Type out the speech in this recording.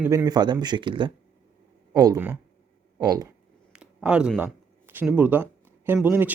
Şimdi benim ifadem bu şekilde. Oldu mu? Oldu. Ardından şimdi burada hem bunun için